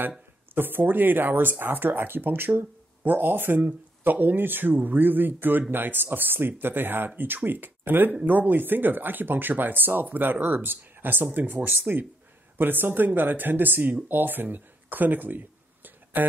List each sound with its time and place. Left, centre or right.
0.6 s speech: right